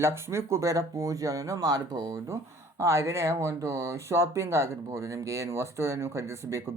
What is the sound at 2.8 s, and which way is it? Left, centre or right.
Speech, right.